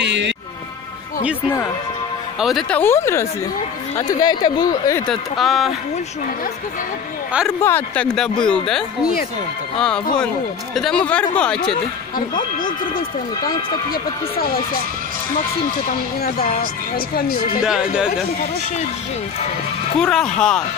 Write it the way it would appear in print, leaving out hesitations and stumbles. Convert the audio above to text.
Не знаю. А вот это он разве? А тогда это был этот, Арбат тогда был, да? Нет. А, вон. Тогда мы в Арбате, да? Арбат был с другой стороны. Там, кстати, я подписалась. Максим что там иногда рекламирует. Да. Очень хорошие джинсы. Курага.